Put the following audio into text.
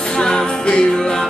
I feel.